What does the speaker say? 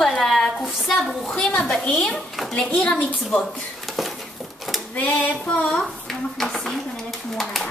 על הקופסה, ברוכים הבאים לעיר המצוות. ופה לא מכניסים כנראה תמונה.